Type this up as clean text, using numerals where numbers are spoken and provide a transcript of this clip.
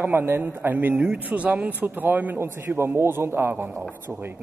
Permanent ein Menü zusammenzuträumen und sich über Mose und Aaron aufzuregen.